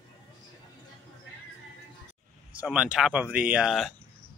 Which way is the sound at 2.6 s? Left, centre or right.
Centre.